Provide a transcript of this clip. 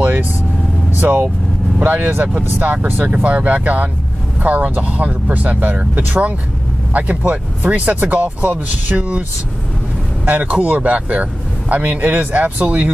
Place. So what I did is I put the stock Recircliflyer back on. The car runs 100% better. The trunk, I can put 3 sets of golf clubs, shoes, and a cooler back there. I mean, it is absolutely